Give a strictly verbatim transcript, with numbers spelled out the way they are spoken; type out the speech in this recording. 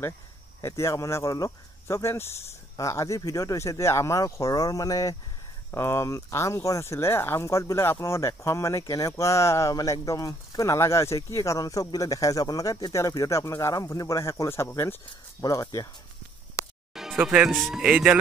এতিয়া কামনা কৰিলোঁ। চ' ফ্ৰেণ্ডছ, আজিৰ ভিডিঅ'টো হৈছে যে আমাৰ ঘৰৰ মানে আম গছ আছিলে, আম গছবিলাক আপোনালোকক দেখুৱাম, মানে কেনেকুৱা মানে একদম কিয় নালাগা হৈছে, কি কাৰণ চববিলাক দেখাই আছোঁ আপোনালোকে। তেতিয়াহ'লে ভিডিঅ'টো আপোনালোকে আৰম্ভণিৰ পৰা শেষলৈ চাব ফ্ৰেণ্ডছ। ব'লক এতিয়া। চ' ফ্ৰেণ্ডছ, এইডাল।